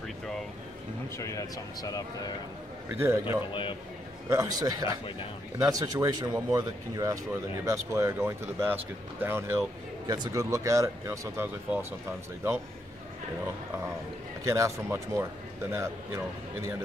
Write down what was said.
Free throw. I'm sure you had something set up there. We did, you know. The layup I would say, halfway down. In that situation, what more can you ask for than your best player going to the basket, downhill, gets a good look at it. You know, sometimes they fall, sometimes they don't. You know, I can't ask for much more than that, you know, in the end.